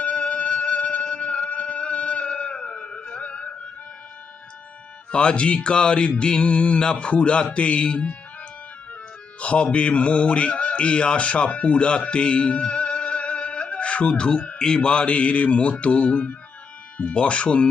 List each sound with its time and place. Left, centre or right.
0.0 s music: left
5.1 s speech: left
9.4 s speech: left